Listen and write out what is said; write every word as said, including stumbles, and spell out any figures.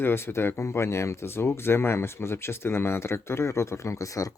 Вас вітає компанія М Т Звук. Займаємось ми запчастинами на трактори, роторну косарку.